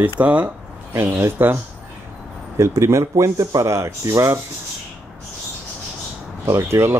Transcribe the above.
Ahí está, bueno, ahí está el primer puente para activar la